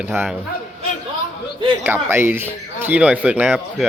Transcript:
นทาง กลับไปที่หน่วยฝึกนะครับเพื่อ